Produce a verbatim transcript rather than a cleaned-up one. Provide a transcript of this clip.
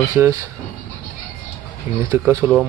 Entonces, en este caso lo vamos